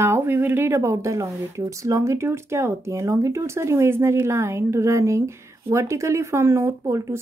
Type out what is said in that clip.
Now we will read about the longitudes. Longitudes क्या होती हैं? Longitudes are imaginary line running vertically from north pole to